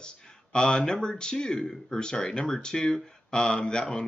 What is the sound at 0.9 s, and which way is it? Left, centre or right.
Speech, centre.